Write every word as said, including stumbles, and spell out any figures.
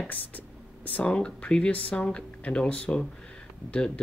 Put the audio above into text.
Next song, previous song, and also the, the